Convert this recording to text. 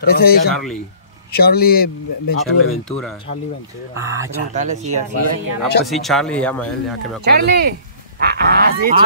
Ese Charlie. Charlie Ventura. Charlie Ventura. Charlie Ventura. Ah, Charlie. Si así es. Ah, pues sí, Charlie llama él, ya que me acuerdo. Charlie. Ah, sí.